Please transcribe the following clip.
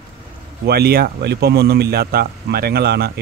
വലിയ വലിപ്പമൊന്നുമില്ലാത്ത മരങ്ങളാണ്.